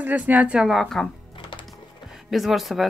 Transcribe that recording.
Для снятия лака. Безворсовая.